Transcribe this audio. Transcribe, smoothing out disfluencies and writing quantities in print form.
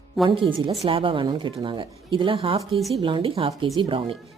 1 கேஜியில் ஸ்லாபாக வேணும்னு கேட்டிருந்தாங்க. இதில் half KG blondie, half KG brownie.